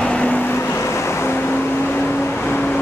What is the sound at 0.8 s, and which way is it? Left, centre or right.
Vehicle, left.